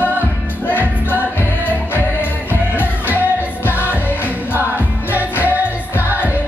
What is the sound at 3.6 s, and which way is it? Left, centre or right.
Music, left.